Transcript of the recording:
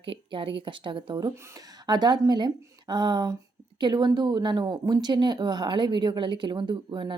ಯಾರಿಗೆ ಕಷ್ಟ ಆಗುತ್ತೋ ಅವರು. ಅದಾದಮೇಲೆ ಕೆಲವೊಂದು ನಾನು ಮುಂಚೆನೇ ಹಳೆ ವೀಡಿಯೋಗಳಲ್ಲಿ ಕೆಲವೊಂದು ನಾನು.